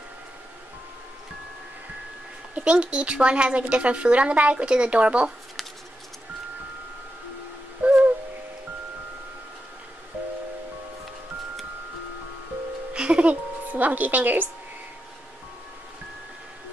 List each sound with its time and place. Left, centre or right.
2.5 s a woman's voice: centre
7.8 s owl: right
12.9 s music: centre